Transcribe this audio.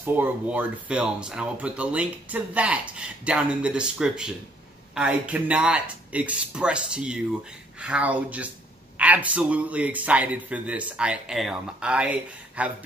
Forward Films, and I will put the link to that down in the description. I cannot express to you how just absolutely excited for this I am. I have